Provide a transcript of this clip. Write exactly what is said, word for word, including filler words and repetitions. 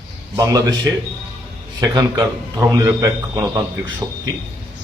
বাংলাদেশে সেখানকার ধর্মনিরপেক্ষ গণতান্ত্রিক শক্তি।